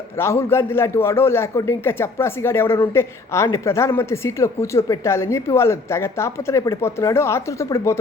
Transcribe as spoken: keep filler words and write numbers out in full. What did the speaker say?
రాహుల్ గాంధీ లాంటి వాడో లేకుంటే ఇంకా చప్రాసిగాడు ఎవడైనా ఉంటే ఆయన్ని ప్రధానమంత్రి సీట్లో కూర్చోపెట్టాలని చెప్పి వాళ్ళు తెగ తాపత్రయపడిపోతున్నాడు, ఆతృత పడిపోతున్నారు.